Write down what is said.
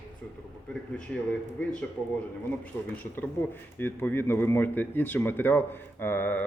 В цю трубу. Переключили в інше положення, воно пішло в іншу трубу, і відповідно ви можете інший матеріал.